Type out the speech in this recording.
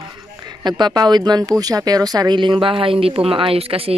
Nagpapawid man po siya pero sariling bahay hindi po maayos kasi.